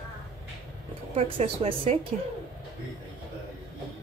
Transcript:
Pour pas que ça soit sec.